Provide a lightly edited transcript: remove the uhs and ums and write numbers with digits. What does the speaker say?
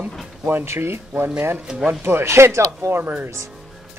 One tree, one man, and one bush. Pentaformers!